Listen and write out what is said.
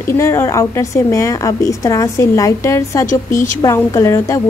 Inner और outer से मैं अब इस तरह से लाइटर सा जो peach brown colour होता है वो।